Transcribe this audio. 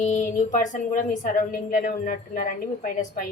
New person కూడా మీ సరౌండింగ్లోనే ఉన్నట్టున్నారండి. మీ పైన spy.